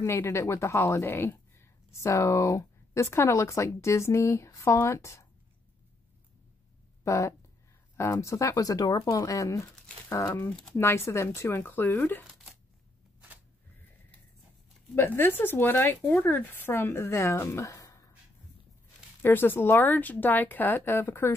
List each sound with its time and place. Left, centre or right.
0.0 s a woman's voice: left
7.1 s a woman's voice: left
10.5 s speech: centre
10.8 s a woman's voice: left
15.0 s a woman's voice: left
19.2 s speech: left